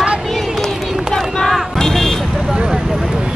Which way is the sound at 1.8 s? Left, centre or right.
Centre.